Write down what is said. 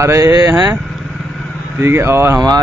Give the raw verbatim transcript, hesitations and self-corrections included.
रहे हैं, ठीक है। और हमारे।